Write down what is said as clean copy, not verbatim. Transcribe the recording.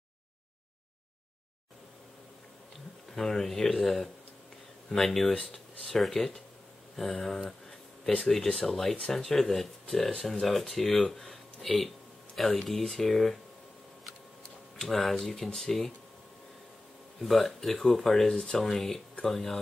Alright, here's my newest circuit. Basically just a light sensor that sends out to 8 LEDs here, as you can see. But the cool part is it's only going out.